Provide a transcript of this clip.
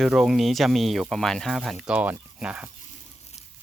คือโรงนี้จะมีอยู่ประมาณ 5,000 ก้อนนะครับ